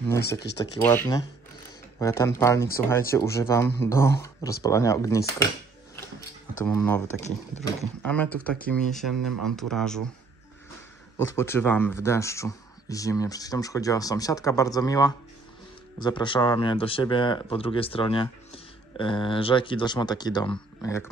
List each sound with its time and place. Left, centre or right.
0.6 s speech: centre
6.6 s speech: centre
7.2 s speech: centre
7.8 s speech: centre
11.1 s speech: centre